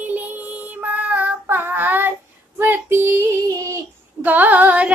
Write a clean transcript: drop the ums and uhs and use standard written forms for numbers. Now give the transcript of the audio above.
माँ Parvati Gaura.